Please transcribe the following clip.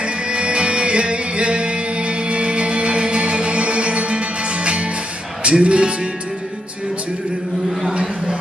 Do do do do do do do.